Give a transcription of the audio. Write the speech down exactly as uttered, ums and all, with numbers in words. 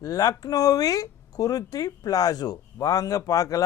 Lucknowi குருத்தி palazzo. வாங்க பார்க்கலாம்.